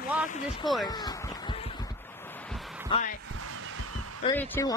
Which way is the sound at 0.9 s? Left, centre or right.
Centre.